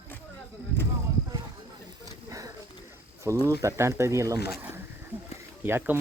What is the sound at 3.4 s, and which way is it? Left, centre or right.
Speech, right.